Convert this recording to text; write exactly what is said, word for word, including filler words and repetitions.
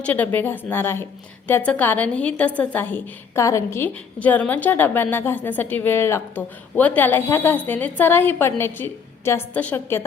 डबे घासणार आहे. त्याचं कारणही तसंच आहे, कारण की जर्मनच्या डब्यांना घासण्यासाठी वेळ लागतो व त्याला ह्या घासण्याने चराही पडण्याची जास्त शक्यता.